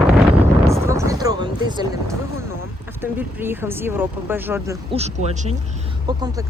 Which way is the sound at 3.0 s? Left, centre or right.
Centre.